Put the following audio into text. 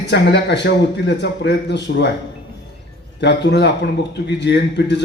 चांगल्या कशा होतील याचा प्रयत्न सुरू आहे. त्यातूनच आपण बघतो की JNPTचं.